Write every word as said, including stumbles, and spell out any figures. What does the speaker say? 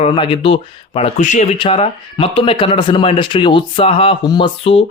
Run ಆಗಿದ್ದು ಬಹಳ ಖುಷಿಯ ವಿಚಾರ. ಮತ್ತೊಮ್ಮೆ ಕನ್ನಡ ಸಿನಿಮಾ ಇಂಡಸ್ಟ್ರಿಗೆ ಉತ್ಸಾಹ, ಹುಮ್ಮಸ್ಸು.